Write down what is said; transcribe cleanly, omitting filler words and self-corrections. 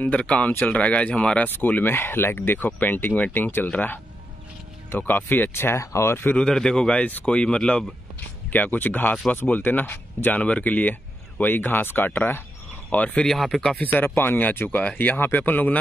अंदर काम चल रहा है गाइस हमारा स्कूल में, लाइक देखो पेंटिंग वेंटिंग चल रहा है, तो काफ़ी अच्छा है। और फिर उधर देखो गाइस कोई मतलब क्या कुछ घास वास बोलते हैं ना जानवर के लिए, वही घास काट रहा है। और फिर यहाँ पे काफ़ी सारा पानी आ चुका है। यहाँ पे अपन लोग ना।